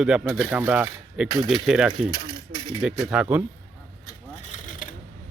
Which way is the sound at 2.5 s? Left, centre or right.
Centre.